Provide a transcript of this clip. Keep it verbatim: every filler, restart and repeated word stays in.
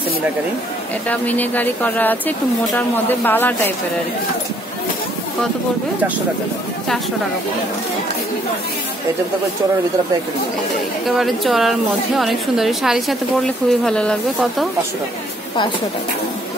মিনাকারি। এটা মিনাকারি করা আছে, একটু মোটার মধ্যে, বালা টাইপের আর কি। কত পড়বে? চারশো টাকা। চারশো টাকা পড়বে। এটা তারপর চড়ার ভিতরে আপনি একটা ডিজাইন, একেবারে চড়ার মধ্যে অনেক সুন্দর। এই শাড়ির সাথে পরলে খুবই ভালো লাগবে। কত? পাঁচশো টাকা। পাঁচশো টাকা।